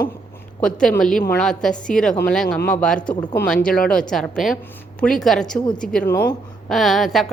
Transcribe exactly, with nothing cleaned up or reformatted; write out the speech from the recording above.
கொத்தமல்லி, மிளகாத்தூள், சீரகமெல்லாம் எங்கள் அம்மா வறுத்து கொடுக்கும். மஞ்சளோடு வச்சு அரைப்பேன். புளி கரைச்சி ஊற்றிக்கிடணும். தக்காளி.